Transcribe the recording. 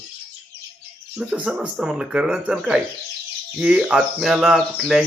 तसं नसतं म्हणलं. करण्याचं काय, ही आत्म्याला कुठल्याही.